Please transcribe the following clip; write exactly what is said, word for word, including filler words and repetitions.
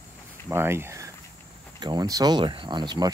By going solar on as much.